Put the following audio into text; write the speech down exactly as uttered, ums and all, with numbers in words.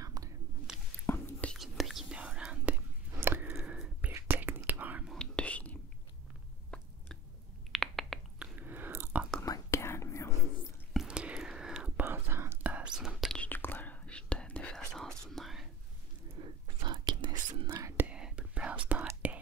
Onun dışında yine öğrendim. Bir teknik var mı onu düşüneyim. Aklıma gelmiyor. Bazen e, sınıfta çocuklara işte nefes alsınlar, sakinleşsinler diye biraz daha.